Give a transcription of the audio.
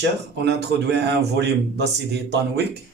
On introduit un volume d'acide éthanoïque.